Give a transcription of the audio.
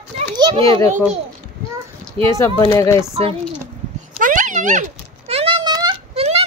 ये देखो, ये सब बनेगा इससे। ये।